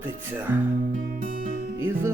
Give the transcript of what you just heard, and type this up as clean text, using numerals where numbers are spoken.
І.